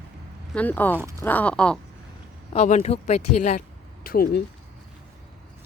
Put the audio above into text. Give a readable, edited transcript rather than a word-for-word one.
นั้นออกแล้วเอาออก เอาบรรทุกไปทีละถุง